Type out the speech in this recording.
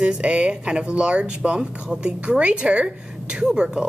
This is a kind of large bump called the greater tubercle.